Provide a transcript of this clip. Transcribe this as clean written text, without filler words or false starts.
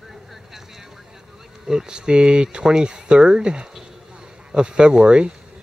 It's the 23rd of February.